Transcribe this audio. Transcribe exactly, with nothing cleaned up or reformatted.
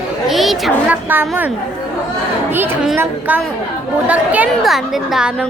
이 장난감은 이 장난감보다 게임도 안 된다 하면.